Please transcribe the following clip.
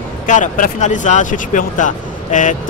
Cara, pra finalizar, deixa eu te perguntar.